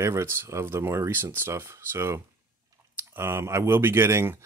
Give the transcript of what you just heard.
Favorites of the more recent stuff. So I will be getting